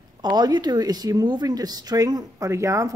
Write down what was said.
All you do is you're moving the string or the yarn.